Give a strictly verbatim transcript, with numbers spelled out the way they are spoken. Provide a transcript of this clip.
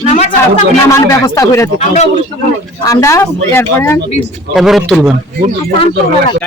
নামার ব্যবস্থা করে দিত। আমরা এরপরে অবরোধ তুলবেন।